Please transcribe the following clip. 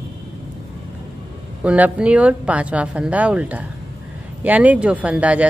उन अपनी ओर, पांचवा फंदा उल्टा, यानी जो फंदा।